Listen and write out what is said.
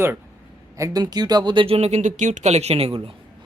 একদম কিউট আপুদের জন্য কিন্তু কিউট কালেকশন এগুলো।